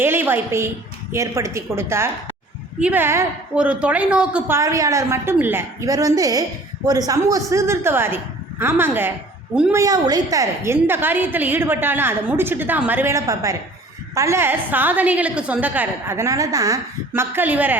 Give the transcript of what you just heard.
வேலைவாய்ப்பை ஏற்படுத்தி கொடுத்தார். இவர் ஒரு தொலைநோக்கு பார்வையாளர் மட்டும் இல்லை, இவர் ஒரு சமூக சீர்திருத்தவாதி. ஆமாங்க, உண்மையாக உழைத்தார். எந்த காரியத்தில் ஈடுபட்டாலும் அதை முடிச்சுட்டு தான் மறுவேளை பார்ப்பார். பல சாதனைகளுக்கு சொந்தக்காரர். அதனால தான் மக்கள் இவரை.